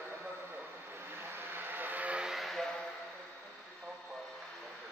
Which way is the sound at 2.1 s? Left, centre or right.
Centre.